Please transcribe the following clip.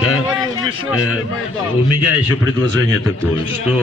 Да? У меня еще предложение такое, что